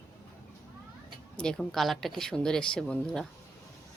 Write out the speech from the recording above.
দেখুন কালারটা কি সুন্দর এসছে বন্ধুরা।